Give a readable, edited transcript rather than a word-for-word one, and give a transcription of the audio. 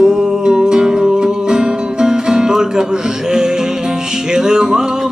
Только б женщины вам.